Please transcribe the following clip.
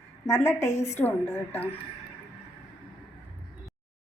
നല്ല ടേസ്റ്റും ഉണ്ട് കേട്ടോ.